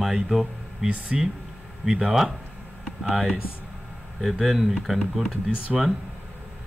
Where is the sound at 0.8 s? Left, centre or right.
Right.